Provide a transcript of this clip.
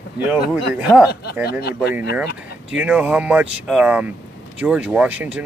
You know who the, and anybody near him? Do you know how much George Washington